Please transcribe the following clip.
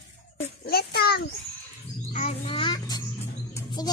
Litong. Ana. Sige.